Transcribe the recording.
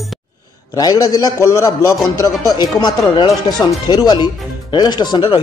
ରାୟଗଡ଼ା ଜିଲ୍ଲା କୋଲନରା ବ୍ଲକ ଅନ୍ତର୍ଗତ ଏକମାତ୍ର ରେଳ ଷ୍ଟେସନ ଥେରୁବାଲି ରେଳ ଷ୍ଟେସନରେ।